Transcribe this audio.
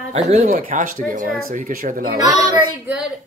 I really want Cash to get one so he can share the night with us. You're not a very good.